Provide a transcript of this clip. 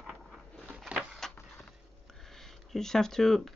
You just have to